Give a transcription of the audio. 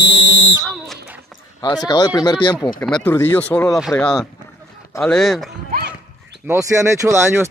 Ah, se acaba el primer tiempo, que me aturdí yo solo la fregada. Vale. No se han hecho daño.